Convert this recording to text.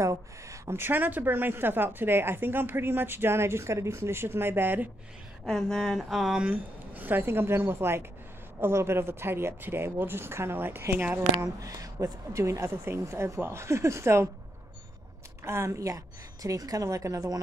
So I'm trying not to burn myself out today. I think I'm pretty much done. I just got to do some dishes in my bed. And then, so I think I'm done with like a little bit of the tidy up today. We'll just kind of like hang out around with doing other things as well. So, yeah, today's kind of like another one.